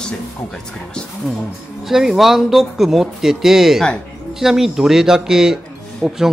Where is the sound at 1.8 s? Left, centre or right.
Centre.